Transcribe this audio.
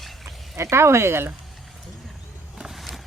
এটাও হয়ে গেল।